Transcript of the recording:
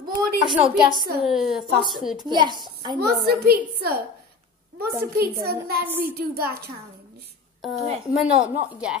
Actually, no, guess the fast food place. Yes, I know. What's the pizza? What's the pizza? And then we do that challenge. No, not yet.